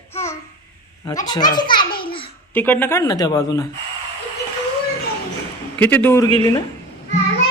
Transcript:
हा. अच्छा. कशी काढायला? तिकडनं काढ ना त्या बाजूनं. किती दूर गेली. किती दूर गेली ना? हा.